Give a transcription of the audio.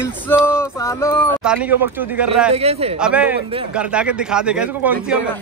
सालो पता नहीं क्यों बकचोदी कर रहा है। अबे घर जाके दिखा देगा इसको कौन सी।